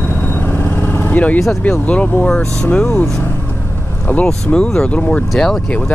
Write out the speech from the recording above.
You know, you just have to be a little more smooth, a little smoother, a little more delicate with